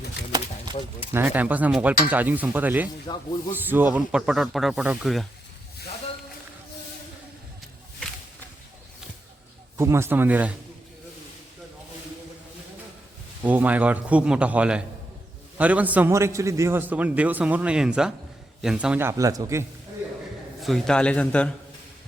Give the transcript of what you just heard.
नाही, टाइमपास नाही, मोबाईल पण चार्जिंग संपत आली. सो आपण पटपट पटपट पटपट करूया. खूप मस्त मंदिर आहे. ओ my God, खूप मोठा हॉल आहे. अरे पण समोर ॲक्च्युली देव असतो, पण देव समोर नाही यांचा. यांचा म्हणजे आपलाच. ओके, सो इथं आल्याच्यानंतर.